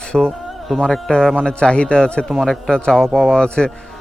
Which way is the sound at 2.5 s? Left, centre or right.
Left.